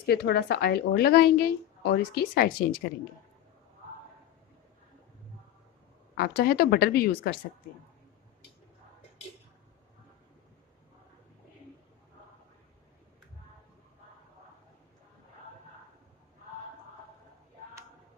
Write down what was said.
इस पर थोड़ा सा ऑयल और लगाएंगे और इसकी साइड चेंज करेंगे। आप चाहें तो बटर भी यूज़ कर सकते हैं।